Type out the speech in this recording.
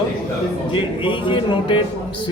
যে এই যে নোটের।